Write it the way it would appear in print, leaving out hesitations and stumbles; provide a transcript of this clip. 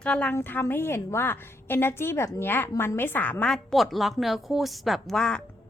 กำลังทำให้เห็นว่า energy แบบเนี้ยมันไม่สามารถปลดล็อกเนื้อคู่แบบว่า